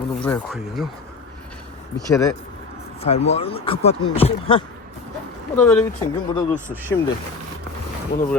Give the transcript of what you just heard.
Bunu buraya koyuyorum. Bir kere fermuarını kapatmamışım. Heh. Bu da böyle bütün gün burada dursun. Şimdi bunu buraya.